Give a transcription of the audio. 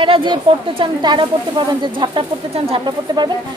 যে পড়তে চান টায়রা পড়তে পারবেন, যে ঝাপটা পড়তে চান ঝাপটা পড়তে পারবেন।